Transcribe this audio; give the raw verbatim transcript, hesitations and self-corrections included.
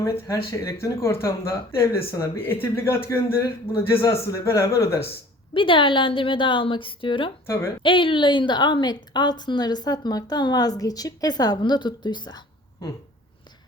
Et. Her şey elektronik ortamda. Devlet sana bir e-tebligat gönderir. Bunu cezasıyla beraber ödersin. Bir değerlendirme daha almak istiyorum. Tabii. Eylül ayında Ahmet altınları satmaktan vazgeçip hesabında tuttuysa. Hı.